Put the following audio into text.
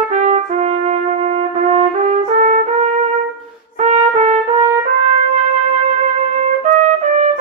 (no speech)